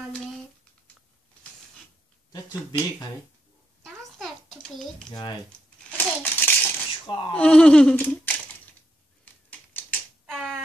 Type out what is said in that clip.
That's too big, honey. That's not too big. Rồi. Okay.